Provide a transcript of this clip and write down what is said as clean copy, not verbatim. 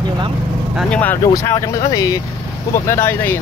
Nhiều lắm. Nhưng mà dù sao chăng nữa thì khu vực nơi đây thì.